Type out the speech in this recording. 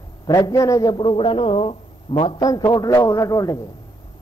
ప్రజ్ఞ అనేది ఎప్పుడు కూడాను మొత్తం చోటులో ఉన్నటువంటిది.